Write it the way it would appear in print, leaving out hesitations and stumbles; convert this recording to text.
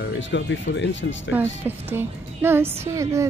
It's got to be for the incense sticks. 5.50. No, it's two.